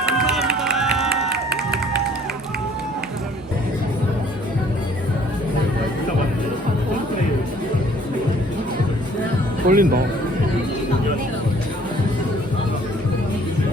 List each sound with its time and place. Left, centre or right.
0.0 s run: centre
9.6 s speech: right